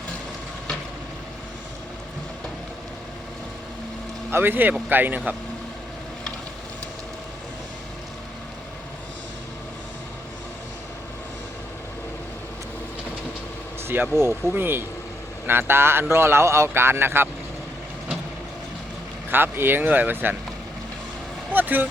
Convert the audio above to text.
เอาไปเทบักไกลหนึ่งครับ เสี่ยโบ้ผู้มีหน้าตาอันหล่อเหลาเอาการนะครับ ขับเองเลยว่าซั่น บ่ถืก